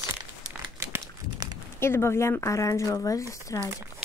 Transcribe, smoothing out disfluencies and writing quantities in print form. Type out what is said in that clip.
И добавляем оранжевого в этот стразик.